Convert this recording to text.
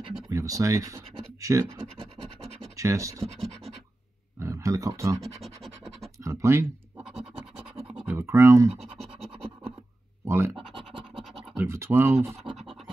We have a safe, ship, chest, helicopter, and a plane. We have a crown, wallet, look for 12.